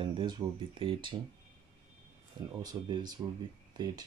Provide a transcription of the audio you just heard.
And this will be 30, and also this will be 30.